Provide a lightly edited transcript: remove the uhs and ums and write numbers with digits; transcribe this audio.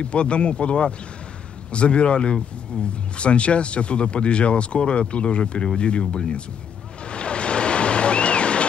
И по одному, по два забирали в санчасть, оттуда подъезжала скорая, оттуда уже переводили в больницу.